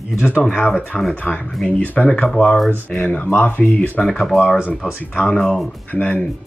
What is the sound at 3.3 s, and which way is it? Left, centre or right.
Speech, left.